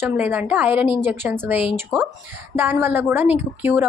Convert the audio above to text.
లేదంటే iron injections వేయించుకో, దానివల్ల కూడా నీకు క్యూర్.